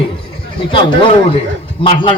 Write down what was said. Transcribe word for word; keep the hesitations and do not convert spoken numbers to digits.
इटा वर उठे माटना।